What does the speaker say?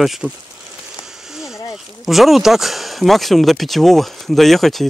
Тут. Мне нравится. В жару так, максимум до Питьевого доехать и